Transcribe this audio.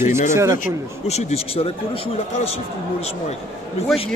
Ur s-id-yettekkes ara kullec, ur ilaq ara s-yefk le nourrissement-agi. Wagi.